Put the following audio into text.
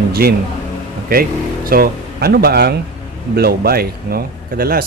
Engine. Okay? So, ano ba ang blow by, no? Kadalasan